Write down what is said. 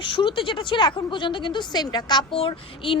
শুরুতে যেটা ছিল এখন পর্যন্ত কিন্তু সেমটা, কাপড় ইন।